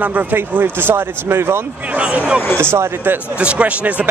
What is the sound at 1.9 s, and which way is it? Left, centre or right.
Speech, right.